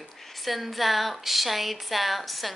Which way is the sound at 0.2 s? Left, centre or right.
Centre.